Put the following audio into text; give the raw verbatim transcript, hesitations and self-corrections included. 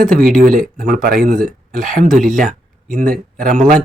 ഇന്നത്തെ വീഡിയോയിൽ നമ്മൾ പറയുന്നത്, അൽഹംദുലില്ലാ, ഇന്ന് റമളാൻ.